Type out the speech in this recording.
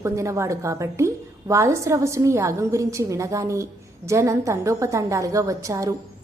పొందినవాడు కాబట్టి వాజశ్రవసుని యాగం గురించి వినగానే జనం తండోపతండాలుగా వచ్చారు.